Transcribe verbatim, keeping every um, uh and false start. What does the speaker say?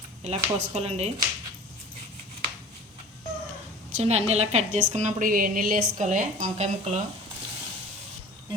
ఇలా కోసుకోవాలండి. చూడండి, అన్నీ ఇలా కట్ చేసుకున్నప్పుడు వేడి నీళ్ళు వేసుకోవాలి వంకాయ ముక్కలు.